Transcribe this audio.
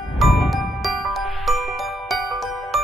(no speech)